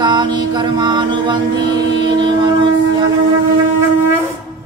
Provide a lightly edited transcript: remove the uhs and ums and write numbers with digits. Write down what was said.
तानि कर्मानुबन्धीनि मनुष्यलोके।